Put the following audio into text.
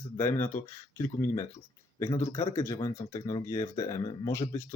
Dajmy na to kilku milimetrów. Jak na drukarkę działającą w technologii FDM może być to